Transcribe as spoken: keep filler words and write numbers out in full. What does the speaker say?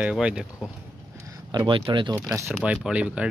भाई देखो। और भाई तले तो प्रेशर पाइप वाली भी।